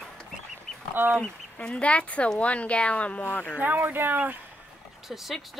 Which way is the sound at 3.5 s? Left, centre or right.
Right.